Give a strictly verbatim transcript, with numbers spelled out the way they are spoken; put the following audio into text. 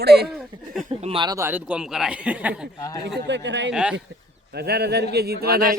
મારા તો હારે જ કોમ કરાય. હજાર હજાર રૂપિયા જીતવાના.